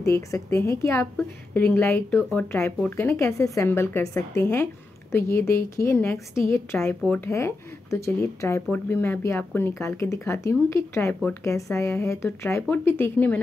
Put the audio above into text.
देख सकते हैं कि आप रिंग लाइट और ट्राइपॉड का ना कैसे असेंबल कर सकते हैं। तो ये देखिए नेक्स्ट ये ट्राइपॉड है। तो चलिए ट्राइपॉड भी मैं अभी आपको निकाल के दिखाती हूँ कि ट्राइपॉड कैसा आया है। तो ट्राइपॉड भी देखने में ना।